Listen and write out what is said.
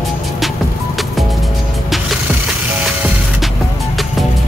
(no speech)